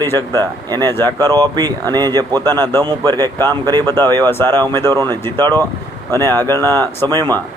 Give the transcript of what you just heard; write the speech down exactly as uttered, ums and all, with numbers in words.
શકતા એને જાકારો આપી અને જે પોતાના દમ ઉપર કંઈક કામ કરી બતાવે એવા સારા ઉમેદવારોને જીતાડો અને આગળના સમયમાં.